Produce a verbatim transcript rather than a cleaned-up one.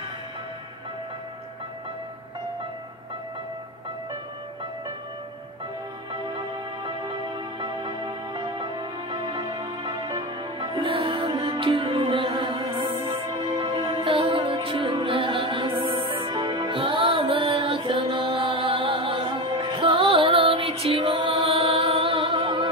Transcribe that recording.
ラブキュラス、ラブキュラス、鮮やかなこの道を。